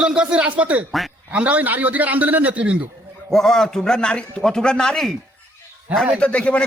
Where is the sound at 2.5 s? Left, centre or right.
Right.